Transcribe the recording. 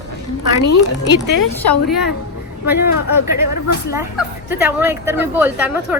आणि इथे शौर्य आहे, माझ्या कडेवर बसलाय, तर त्यामुळे एकतर मी बोलताना थोडं.